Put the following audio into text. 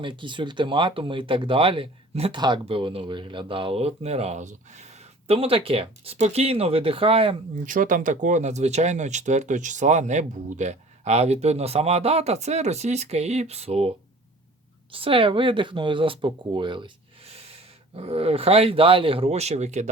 Якісь ультиматуми і так далі. Не так би воно виглядало, от не разу. Тому таке, спокійно видихаємо, нічого там такого надзвичайного 4 числа не буде. А відповідно сама дата — це російське ІПСО. Все, видихнули, заспокоїлись. Хай далі гроші викидають.